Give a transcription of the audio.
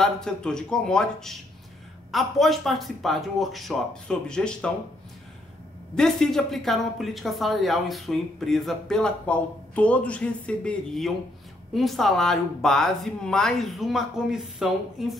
Do setor de commodities, após participar de um workshop sobre gestão, decide aplicar uma política salarial em sua empresa pela qual todos receberiam um salário base mais uma comissão em